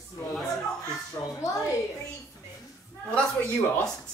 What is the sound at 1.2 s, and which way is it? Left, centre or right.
Speech, left.